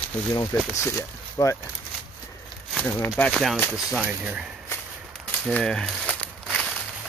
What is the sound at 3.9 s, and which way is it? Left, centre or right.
Speech, centre.